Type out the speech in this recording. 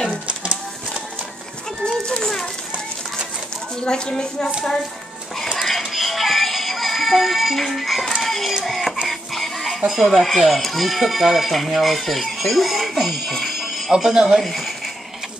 It's Mickey Mouse. You like your Mickey Mouse card? Thank you. That's where that new cook got it from. He always says, please and thank you. Open the lid.